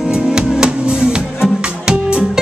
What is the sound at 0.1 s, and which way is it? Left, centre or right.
Music, centre.